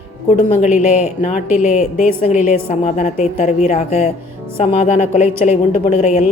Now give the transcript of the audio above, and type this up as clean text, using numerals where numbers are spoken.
குடும்பங்களிலே, நாட்டிலே, தேசங்களிலே சமாதானத்தை தருவீராக. சமாதான குலைச்சலை உண்டு பண்ணுகிற.